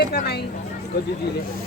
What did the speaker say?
का नाही? कधी दिले?